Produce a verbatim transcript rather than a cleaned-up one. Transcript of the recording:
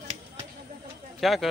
क्या कर।